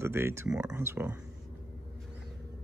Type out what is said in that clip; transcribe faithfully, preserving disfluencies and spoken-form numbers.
The day tomorrow as well.